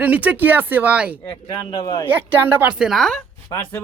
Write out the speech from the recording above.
নিচে কি আছে ভাই? একটা আন্ডা ভাই। একটা আন্ডা পারছে না? পারছে।